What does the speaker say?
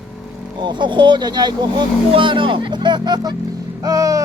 โอ้ ข้าวโคจะใหญ่กว่าครอบครัวเนาะ